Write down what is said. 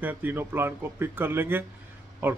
हैं, तीनों प्लांट को पिक कर लेंगे और।